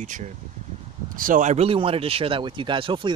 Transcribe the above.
Future. So I really wanted to share that with you guys. Hopefully.